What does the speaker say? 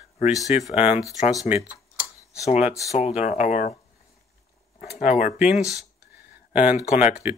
Receive and transmit. So let's solder our pins and connect it.